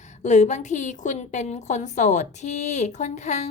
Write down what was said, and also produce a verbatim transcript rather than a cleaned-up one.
หรือบางทีคุณเป็นคนโสดที่ค่อนข้าง